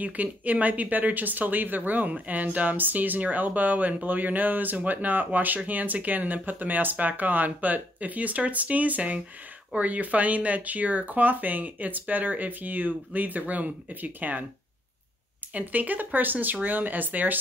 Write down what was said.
It might be better just to leave the room and sneeze in your elbow and blow your nose and whatnot, wash your hands again, and then put the mask back on. But if you start sneezing or you're finding that you're coughing, it's better if you leave the room if you can. And think of the person's room as their